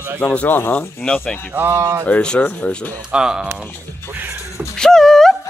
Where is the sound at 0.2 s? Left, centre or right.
Centre.